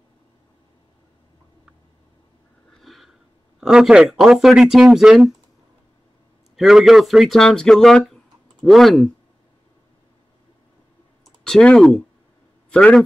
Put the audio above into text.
Okay, all 30 teams in. Here we go, 3 times. Good luck. 1, 2, third and